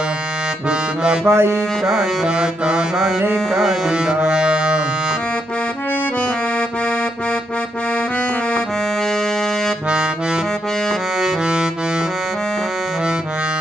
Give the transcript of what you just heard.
रुतला बाई काटा कानाने काढिला.